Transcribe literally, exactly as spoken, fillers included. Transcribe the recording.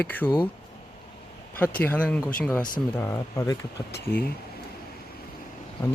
바베큐 파티 하는 곳인 것 같습니다. 바베큐 파티.